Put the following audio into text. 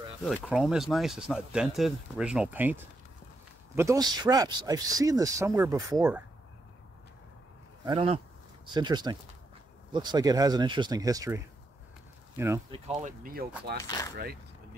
The chrome is nice. It's not dented. Original paint. But those straps, I've seen this somewhere before. I don't know. It's interesting. Looks like it has an interesting history. You know. They call it neoclassic, right?